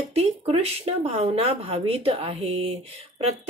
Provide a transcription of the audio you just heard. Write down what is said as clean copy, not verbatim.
व्यक्ती कृष्ण भावना भावित आहे. प्रत्येक.